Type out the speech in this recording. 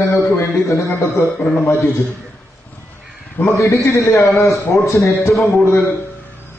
വേണ്ടി നെടുങ്കണ്ടത്ത് ഒരെണ്ണം മാറ്റി വെച്ചിട്ടുണ്ട്. നമുക്ക് ഇടുക്കി ജില്ലയാണ് സ്പോർട്സിന് ഏറ്റവും കൂടുതൽ.